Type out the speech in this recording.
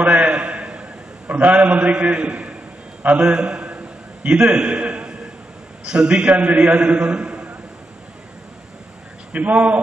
നമ്മുടെ പ്രധാനമന്ത്രിക്ക് ഇത് ശ്രദ്ധിക്കാൻ കഴിയാതിരുന്നത്? ഇപ്പോ.